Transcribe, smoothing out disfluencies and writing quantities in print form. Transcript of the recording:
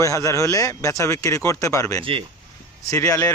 হাজার হলে বেচা বিক্রি করতে পারবেন। জি। সিরিয়ালের।